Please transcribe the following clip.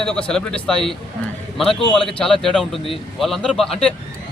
ఒక సెలబ్రిటీ స్థాయి, మనకు వాళ్ళకి చాలా తేడా ఉంటుంది. వాళ్ళందరూ అంటే.